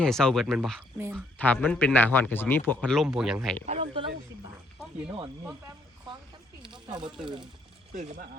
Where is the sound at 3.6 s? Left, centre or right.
Centre.